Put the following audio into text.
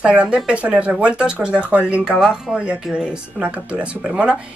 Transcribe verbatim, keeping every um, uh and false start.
Instagram de Pezones Revueltos, que os dejo el link abajo y aquí veréis una captura súper mona.